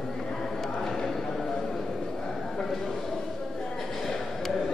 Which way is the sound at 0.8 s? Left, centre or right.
Centre.